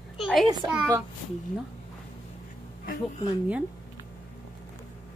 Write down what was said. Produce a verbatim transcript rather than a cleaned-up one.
Ay, sa ba? Na. Buhok man yan.